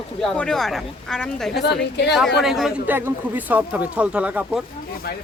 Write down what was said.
পরেও আরামদায়ক। কাপড় এগুলো কিন্তু একদম খুবই সফট হবে, থলথলা কাপড়।